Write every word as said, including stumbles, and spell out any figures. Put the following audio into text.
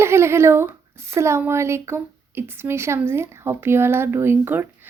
Hello hello, അസ്സലാമു അലൈക്കും. It's me Shamseen. Hope you all are doing good.